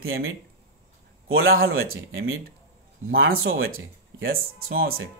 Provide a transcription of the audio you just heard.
એમિડ. કોલાહલ વચ્ચે એમિડ. માણસો વચ્ચે, યસ, શું આવશે?